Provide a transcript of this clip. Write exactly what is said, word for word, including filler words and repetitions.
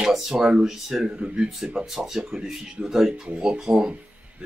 Bah, si on a le logiciel, le but c'est pas de sortir que des fiches de taille pour reprendre.